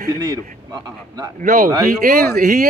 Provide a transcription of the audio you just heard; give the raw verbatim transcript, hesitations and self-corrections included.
Need him. Uh-uh, not No, he is. He.